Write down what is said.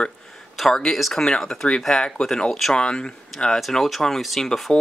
Target is coming out with a 3-pack with an Ultron. It's an Ultron we've seen before.